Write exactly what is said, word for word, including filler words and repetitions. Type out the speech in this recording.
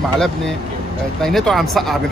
مع لبنه، اثنيناتهم عم سقع.